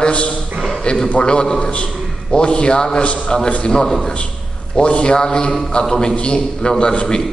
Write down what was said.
Άλλες επιπολαιότητες, όχι άλλες ανευθυνότητες, όχι άλλοι ατομικοί λεονταρισμοί.